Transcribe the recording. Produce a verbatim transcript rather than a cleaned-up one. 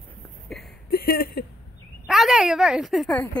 Okay, you're very.